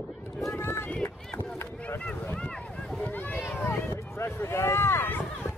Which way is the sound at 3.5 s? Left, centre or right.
Left.